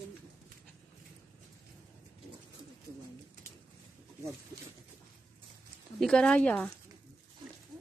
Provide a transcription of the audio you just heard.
Di karaya.